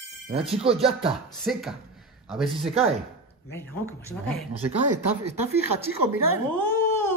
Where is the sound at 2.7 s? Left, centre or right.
Centre.